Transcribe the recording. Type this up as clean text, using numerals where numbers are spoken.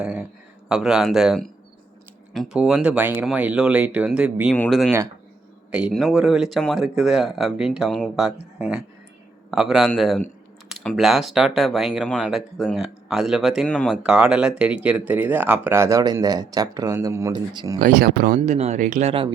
அப்புறம் அந்த பூ வந்து பயங்கரமாக எல்லோ லைட்டு வந்து பீம் விடுதுங்க. என்ன ஒரு வெளிச்சமாக இருக்குது அப்படின்ட்டு அவங்க பார்க்குறாங்க. அப்புறம் அந்த பிளாஸ்டாட்ட பயங்கரமாக நடக்குதுங்க. அதில் பார்த்தீங்கன்னா நம்ம காடெல்லாம் தெரிக்கிறது தெரியுது. அப்புறம் அதோட இந்த சாப்டர் வந்து முடிஞ்சுங்க. கைஸ். அப்புறம் வந்து நான் ரெகுலராக.